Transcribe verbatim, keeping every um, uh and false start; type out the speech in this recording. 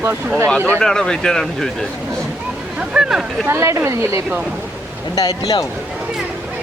ഓ, അതുകൊണ്ടാണോ വെജിറ്റേറിയൻ ആണെന്ന് ചോദിച്ചത്? നല്ലതായിട്ട് മെലിഞ്ഞില്ലേ ഇപ്പം? ഡയറ്റിലാവും.